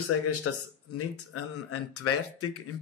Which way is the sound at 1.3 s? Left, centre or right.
Left.